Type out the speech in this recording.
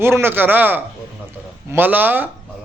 पूर्ण करा. पूर्ण करा. मला. मला.